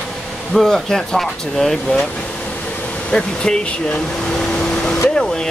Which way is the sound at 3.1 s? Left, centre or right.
Centre.